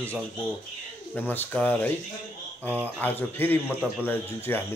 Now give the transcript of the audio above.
བཟང་པོ། नमस्कार है। आज फेरि म तपाईँलाई जुन चाहिँ हामी